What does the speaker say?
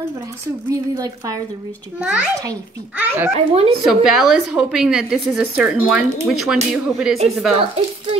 But I also really like Fire the Rooster because he has tiny feet. Okay. I wanted So Bella's hoping that this is a certain one. Which one do you hope it is, Isabel? It's the